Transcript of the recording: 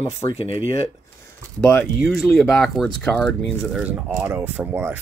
I'm a freaking idiot. But usually a backwards card means that there's an auto from what I